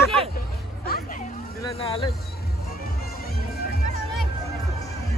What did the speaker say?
Nila knowledge.